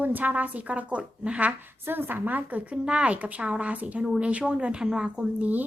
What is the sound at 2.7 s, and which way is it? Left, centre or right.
A woman's voice, right.